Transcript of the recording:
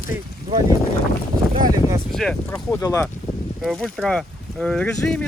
2 літри. Далі в нас вже проходила в ультра режимі.